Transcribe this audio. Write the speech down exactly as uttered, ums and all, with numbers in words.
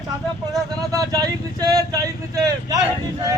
शासन प्रशासनाचा जाहीर निषेध, जाहीर निषेध.